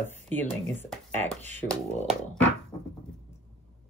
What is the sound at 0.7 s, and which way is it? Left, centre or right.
Speech, centre.